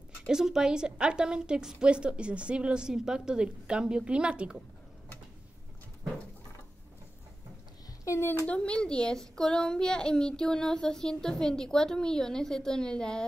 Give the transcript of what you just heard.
Es un país altamente expuesto y sensible a los impactos del cambio climático. En el 2010, Colombia emitió unos 224 millones de toneladas.